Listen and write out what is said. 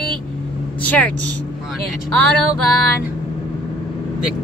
Church in Audubon.